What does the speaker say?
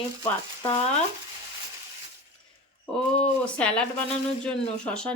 পাতা, ও স্যালাড বানানোর জন্য শসা।